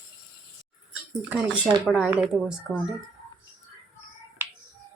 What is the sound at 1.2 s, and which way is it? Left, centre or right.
Speech, centre.